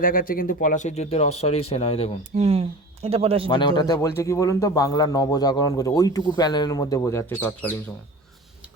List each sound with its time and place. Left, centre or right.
0.0 s speech: left
2.3 s speech: right
3.5 s speech: centre